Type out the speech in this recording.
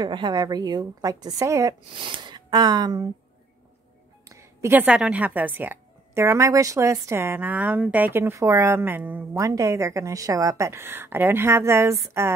Or however you like to say it, because I don't have those yet. They're on my wish list and I'm begging for them, and one day they're going to show up, but I don't have those.